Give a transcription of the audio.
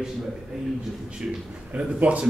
About the age of the tube. And at the bottom